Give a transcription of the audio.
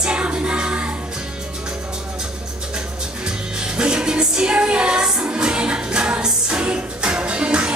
Down tonight. We can be mysterious and we're not gonna sleep.